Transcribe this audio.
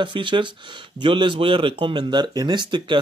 Fishers, yo les voy a recomendar en este caso.